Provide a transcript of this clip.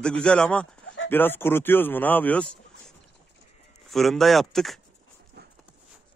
Güzel ama biraz kurutuyoruz mu, ne yapıyoruz? Fırında yaptık.